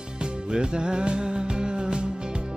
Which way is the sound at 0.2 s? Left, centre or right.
Right.